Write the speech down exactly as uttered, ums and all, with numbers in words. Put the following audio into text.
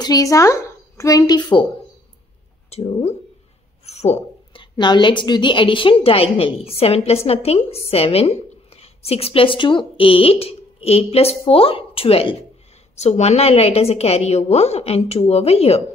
Threes are twenty-four. two, four. Now let's do the addition diagonally. seven plus nothing, seven. six plus two, eight. eight plus four, twelve. So one I'll write as a carryover and two over here.